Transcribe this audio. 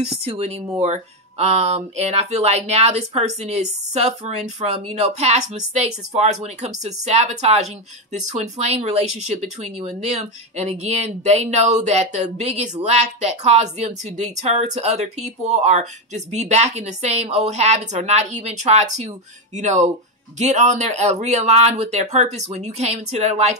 Used to anymore. And I feel like now this person is suffering from, you know, past mistakes as far as when it comes to sabotaging this twin flame relationship between you and them. And again, they know that the biggest lack that caused them to deter to other people or just be back in the same old habits or not even try to, you know, get on their realign with their purpose when you came into their life.